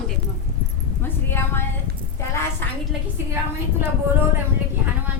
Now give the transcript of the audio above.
मग मग श्रीरामा त्याला सांगितलं की श्रीरामाने तुला बोलवलंय, म्हणलं की हनुमान.